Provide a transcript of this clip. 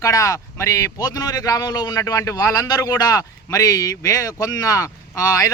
అక్కడ మరి పోతునూరి గ్రామంలో ఉన్నటువంటి వాళ్ళందరూ కూడా మరి కొన్న